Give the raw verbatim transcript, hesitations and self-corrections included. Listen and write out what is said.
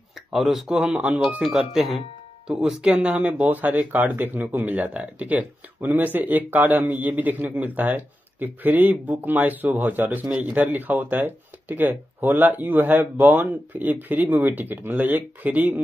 और उसको हम अनबॉक्सिंग करते हैं तो उसके अंदर हमें बहुत सारे कार्ड देखने को मिल जाता है, ठीक है। उनमें से एक कार्ड हमें ये भी देखने को मिलता है कि free book my show voucher, इसमें इधर लिखा होता है, ठीक है, होला you have won a free movie ticket, मतलब एक फ्री।